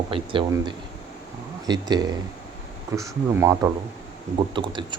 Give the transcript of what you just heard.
అయితే ఉంది. అయితే కృష్ణుడి మాటలు గుర్తుకు తెచ్చు.